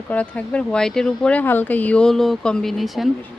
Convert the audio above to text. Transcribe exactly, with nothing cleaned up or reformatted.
করা থাকবে, হোয়াইটের উপরে হালকা ইয়েলো কম্বিনেশন।